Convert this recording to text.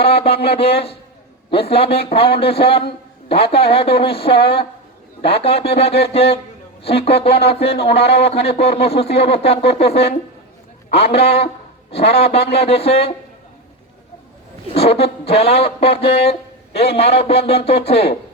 Bangladesh Islamic foundation Dhaka head office সহ ঢাকা বিভাগের যে শিক্ষকগণ আছেন ওনারাও ওখানে কর্মসূচি অবস্থান করতেছেন। আমরা সারা বাংলাদেশে শুধু জেলা পর্যায়ে এই মানববন্ধন চলছে।